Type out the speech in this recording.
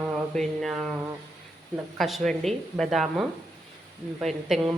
പിന്നെ കശുവണ്ടി, ബദാം, പിന്നെ തെങ്ങും.